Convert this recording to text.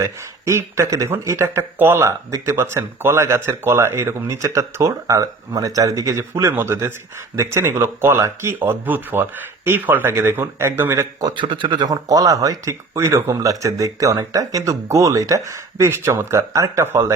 এইটাকে দেখুন, এটা একটা কলা দেখতে পাচ্ছেন, কলা গাছের কলা, এইরকম নিচেরটা থোড় আর মানে চারিদিকে যে ফুলের মতো দেখছেন এগুলো কলা। কি অদ্ভুত ফল! এই ফলটাকে দেখুন, একদম এটা ছোট ছোট যখন কলা হয় ঠিক ওই রকম লাগছে দেখতে অনেকটা, কিন্তু গোল, এটা বেশ চমৎকার। আরেকটা ফল।